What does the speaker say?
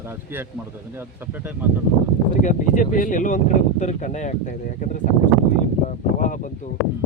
ರಾಜಕೀಯ ಯಾಕೆ ಮಾಡೋದು ಅಂದರೆ ಅದು ಸಪ್ರೇಟಾಗಿ ಮಾತಾಡೋದು. ಸರ್, ಈಗ ಬಿಜೆಪಿಯಲ್ಲಿ ಎಲ್ಲೋ ಒಂದ್ ಕಡೆ ಉತ್ತರಕ್ಕೆ ಅನ್ಯಾಯ ಆಗ್ತಾ ಇದೆ. ಯಾಕಂದ್ರೆ ಸಾಕಷ್ಟು ಇಲ್ಲಿ ಪ್ರವಾಹ ಬಂತು.